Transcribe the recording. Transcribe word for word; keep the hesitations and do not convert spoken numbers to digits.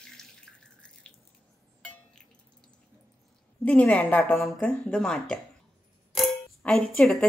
ഇതിനി വേണ്ട കേട്ടോ, നമുക്ക് ഇത് മാറ്റാം. അരിച്ചെടുത്ത